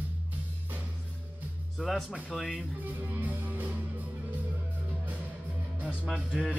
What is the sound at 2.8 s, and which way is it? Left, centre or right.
Music, right.